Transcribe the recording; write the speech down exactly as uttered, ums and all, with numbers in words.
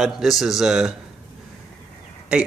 This is a eight.